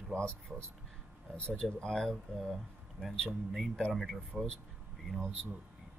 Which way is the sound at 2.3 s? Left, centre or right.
Centre.